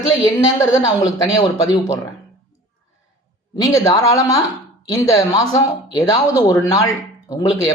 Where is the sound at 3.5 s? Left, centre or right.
Centre.